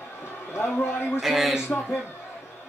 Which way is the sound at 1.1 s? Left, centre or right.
Centre.